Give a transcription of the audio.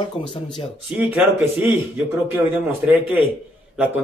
Como está anunciado. Sí, claro que sí. Yo creo que hoy demostré que la